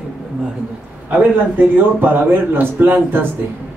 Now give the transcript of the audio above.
Imágenes. A ver la anterior para ver las plantas de.